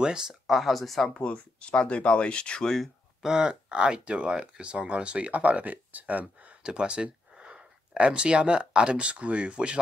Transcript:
This has a sample of Spandau Ballet's True, but I don't like the song, honestly. I find it a bit depressing. MC Hammer, Addams Groove, which is